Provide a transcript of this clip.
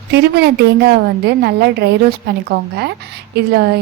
திருவின தேங்காவை வந்து நல்லா ட்ரை ரோஸ்ட் பண்ணிக்கோங்க. இதில்.